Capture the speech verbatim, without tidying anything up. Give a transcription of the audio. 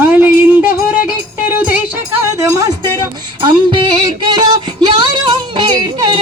ಶಾಲೆಯಿಂದ ಹೊರಗಿಟ್ಟರು ದೇಶಕ್ಕಾದ ಮಾಸ್ತರ ಅಂಬೇಡ್ಕರ, ಯಾರು ಅಂಬೇಡ್ಕರ?